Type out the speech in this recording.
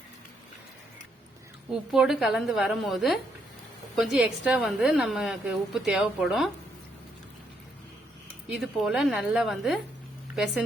உப்போடு கலந்து வரும்போது கொஞ்சம் எக்ஸ்ட்ரா வந்து நமக்கு உப்பு தேவைப்படும். இது போல் நல்லா வந்து பிசைஞ்சு.